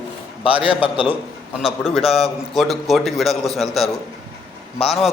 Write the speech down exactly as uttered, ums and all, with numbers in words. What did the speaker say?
భార్యాభర్తలు అన్నప్పుడు విడా కోర్టు కోర్టుకి విడాకుల కోసం వెళ్తారు. మానవ.